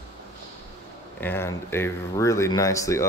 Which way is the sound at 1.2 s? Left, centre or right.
Centre.